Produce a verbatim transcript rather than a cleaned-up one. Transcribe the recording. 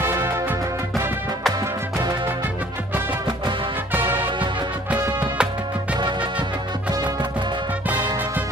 (no speech)